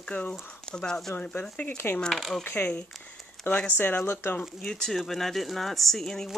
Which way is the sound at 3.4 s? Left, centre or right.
Centre.